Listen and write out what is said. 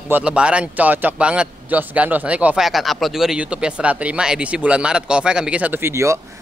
Buat lebaran cocok banget, jos gandos. Nanti Kofai akan upload juga di YouTube ya, serah terima edisi bulan Maret. Kofai akan bikin satu video.